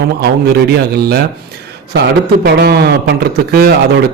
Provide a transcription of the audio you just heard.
அவங்க ரெடி ஆகல. ஸோ அடுத்து படம் பண்ணுறதுக்கு அதோட